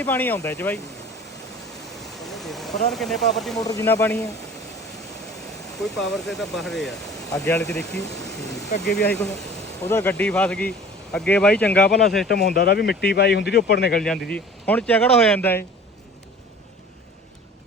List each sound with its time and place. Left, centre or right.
0.0 s speech: centre
2.2 s a sound: centre
2.9 s speech: centre
5.8 s speech: centre
8.4 s vehicle: centre
8.9 s speech: left
9.8 s speech: centre
12.3 s speech: left
14.0 s speech: centre